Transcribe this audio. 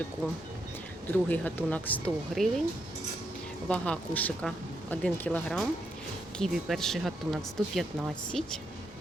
Другий гатунок 100 гривень. Вага кошика 1 кг. Ківі перший гатунок 115.